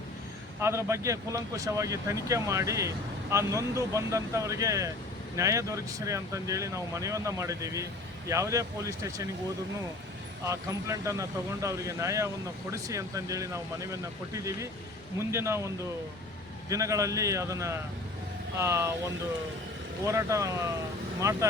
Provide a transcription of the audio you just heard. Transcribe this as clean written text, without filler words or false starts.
ಅದರ ಬಗ್ಗೆ ಕೂಲಂಕುಷವಾಗಿ ತನಿಖೆ ಮಾಡಿ ಆ ನೊಂದು ಬಂದಂಥವರಿಗೆ ನ್ಯಾಯ ದೊರಕಿಸ್ರಿ ಅಂತಂದೇಳಿ ನಾವು ಮನವಿಯನ್ನು ಮಾಡಿದ್ದೀವಿ. ಯಾವುದೇ ಪೊಲೀಸ್ ಸ್ಟೇಷನ್ಗೆ ಹೋದ್ರೂ ಆ ಕಂಪ್ಲೇಂಟನ್ನು ತಗೊಂಡು ಅವರಿಗೆ ನ್ಯಾಯವನ್ನು ಕೊಡಿಸಿ ಅಂತಂದೇಳಿ ನಾವು ಮನವಿಯನ್ನು ಕೊಟ್ಟಿದ್ದೀವಿ. ಮುಂದಿನ ಒಂದು ದಿನಗಳಲ್ಲಿ ಅದನ್ನು ಒಂದು ಹೋರಾಟ ಮಾಡ್ತಾ.